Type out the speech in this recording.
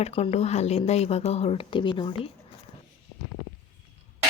ಮಾಡಿಕೊಂಡು ಅಲ್ಲಿಂದ ಇವಾಗ ಹೊರಡ್ತೀವಿ ನೋಡಿ.